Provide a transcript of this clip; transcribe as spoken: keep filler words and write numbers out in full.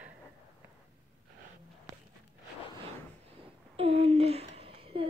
And.